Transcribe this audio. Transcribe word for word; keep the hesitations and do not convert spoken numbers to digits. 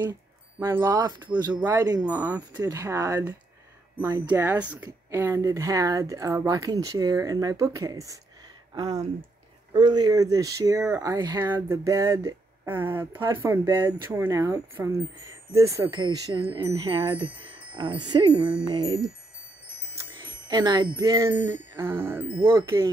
My loft was a writing loft. It had my desk and it had a rocking chair and my bookcase. Um, earlier this year, I had the bed, uh, platform bed torn out from this location and had a sitting room made. And I'd been uh, working.